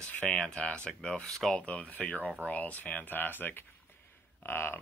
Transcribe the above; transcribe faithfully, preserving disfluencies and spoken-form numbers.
Fantastic. The sculpt of the figure overall is fantastic. Um,